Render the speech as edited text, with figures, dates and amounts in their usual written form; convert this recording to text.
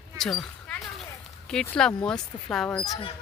જો, કેટલા મસ્ત ફ્લાવર છે.